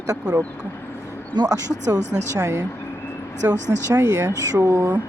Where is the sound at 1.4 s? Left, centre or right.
Right.